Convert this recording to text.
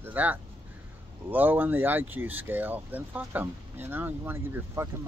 They're that low on the IQ scale, then fuck them. You know, you want to give your fucking